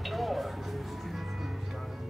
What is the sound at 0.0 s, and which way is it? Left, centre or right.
Music, centre.